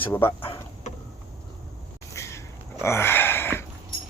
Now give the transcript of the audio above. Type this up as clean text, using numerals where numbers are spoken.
Sa baba. Ah.